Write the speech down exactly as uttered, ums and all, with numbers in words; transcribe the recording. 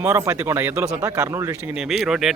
సోమవారం పత్తికొండ ఎద్దుల సంత, కర్నూలు డిస్టిక్ నేమి. ఈరోజు డేట్.